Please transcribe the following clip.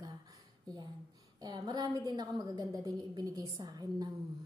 Yan. Marami din ako magaganda din yung ibinigay sa akin ng